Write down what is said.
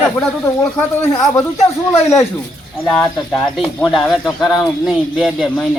બુડા, તું તો ઓળખાતો નહીં. આ બધું ક્યાં શું લઈ લેશું? એટલે આ તો દાઢી ભોંડા હવે તો કરાવું જ નહીં, બે બે મહિને.